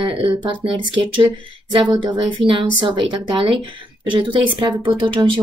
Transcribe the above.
partnerskie, czy zawodowe, finansowe i tak dalej, że tutaj sprawy potoczą się.